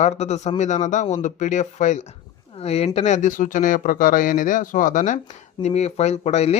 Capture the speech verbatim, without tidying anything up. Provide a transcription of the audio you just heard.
ಭಾರತದ ಸಂವಿಧಾನದ ಒಂದು P D F file ಎಂಟನೇ ಅಧಿಸೂಚನೆಯ ಪ್ರಕಾರ ಏನಿದೆ, ಸೊ ಅದನ್ನೇ ನಿಮಗೆ ಫೈಲ್ ಕೂಡ ಇಲ್ಲಿ.